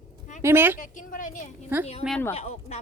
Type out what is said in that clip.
นี่แม่ ก็กินบ่ได้เนี่ย ฮะ เหนียวๆ แม่นบ่ มันจะออกดำ